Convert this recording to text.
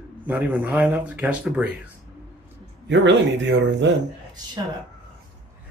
Not even high enough to catch the breeze. You really need deodorant then. Shut up.